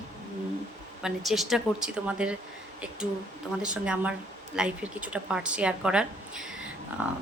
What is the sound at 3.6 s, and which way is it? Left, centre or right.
A woman's voice, centre.